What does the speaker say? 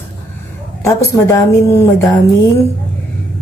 Tapos madami mong madaming.